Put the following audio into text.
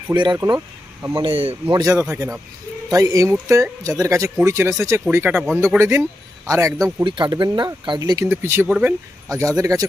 ফুলের আর কোনো মানে মর্যাদা থাকে না। তাই এই মুহূর্তে যাদের কাছে কুঁড়ি চলে এসেছে, কুঁড়ি কাটা বন্ধ করে দিন, আর একদম কুঁড়ি কাটবেন না, কাটলে কিন্তু পিছিয়ে পড়বেন। আর যাদের কাছে